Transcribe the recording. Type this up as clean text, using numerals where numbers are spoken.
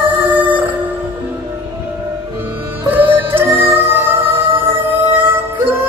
Budayaku.